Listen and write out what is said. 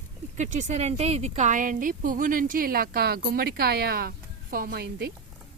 ఇక్కడ చూసారంటే ఇది కాయ అండి. పువ్వు నుంచి ఇలా గుమ్మడికాయ ఫామ్ అయింది.